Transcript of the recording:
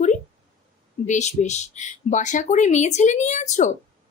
করি। বেশ বেশ, বাসা করে মেয়ে ছেলে নিয়ে আছো?